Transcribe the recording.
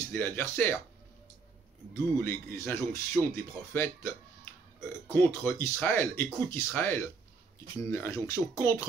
C'était l'adversaire. D'où les injonctions des prophètes contre Israël. Écoute Israël, qui est une injonction contre